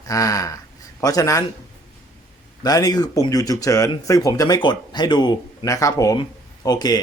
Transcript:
เพราะฉะนั้น และนี่คือปุ่มหยุดฉุกเฉิน ซึ่งผมจะไม่กดให้ดูนะครับผม โอเค